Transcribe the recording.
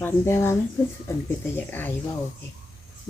ฝันแต่ว่ามันคืออันเป็นตาอยากอายเว้าแท้